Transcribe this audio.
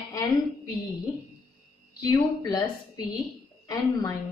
N P Q plus P N.